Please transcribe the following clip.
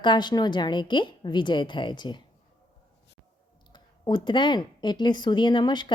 પ્રકાશનો જાણે કે વિજય થાય છે. ઉત્તરાયણ એટલે સૂર્ય નમસ્કાર.